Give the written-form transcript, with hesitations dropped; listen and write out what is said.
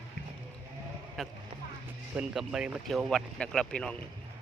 เพิ่นก็มาเที่ยววัดนะครับพี่น้อง